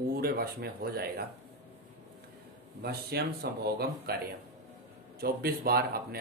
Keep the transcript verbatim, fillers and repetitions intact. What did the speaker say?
पूरे वश में हो जाएगा। वश्यम संभोगम कार्यम, चौबीस बार अपने।